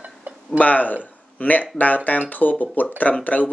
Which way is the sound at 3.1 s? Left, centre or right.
Left.